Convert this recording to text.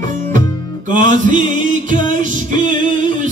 Gazi Köşkü.